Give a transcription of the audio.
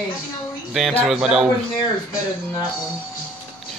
Dancing with my dog. That one there is better than that one.